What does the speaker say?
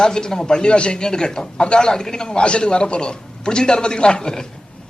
நம்ம பள்ளிவாசல் எங்கேன்னு கேட்டோம். அந்த ஆள் அடிக்கடி நம்ம வாசலுக்கு வர போறவர் பிடிச்சிக்கிட்டாரு பாத்தீங்களா?